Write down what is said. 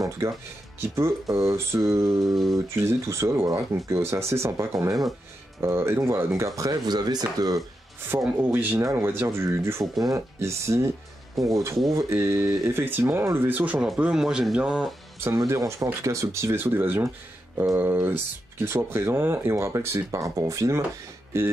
En tout cas, qui peut se utiliser tout seul, voilà, donc c'est assez sympa quand même. Et donc voilà, donc après vous avez cette forme originale, on va dire, du faucon ici, qu'on retrouve, et effectivement le vaisseau change un peu. Moi j'aime bien, ça ne me dérange pas en tout cas ce petit vaisseau d'évasion, qu'il soit présent, et on rappelle que c'est par rapport au film. Et